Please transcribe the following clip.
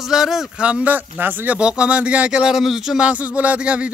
Hamda naslga boqaman degan akalarimiz uchun maxsus bo'ladigan video.